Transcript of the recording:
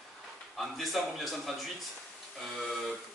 En décembre 1938,